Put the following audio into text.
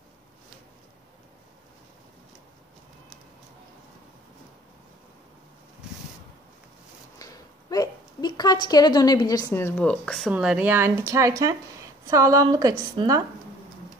Ve birkaç kere dönebilirsiniz bu kısımları. Yani dikerken sağlamlık açısından.